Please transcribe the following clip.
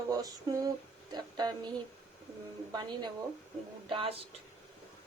Smooth একটা মিহি বানিয়ে নেব ডাস্ট।